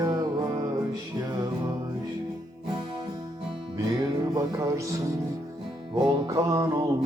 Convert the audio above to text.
Yavaş yavaş. Bir bakarsın volkan.